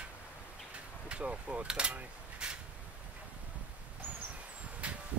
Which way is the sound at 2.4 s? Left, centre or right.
Centre.